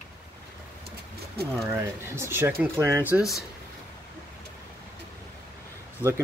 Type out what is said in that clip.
All right, just checking clearances. Looking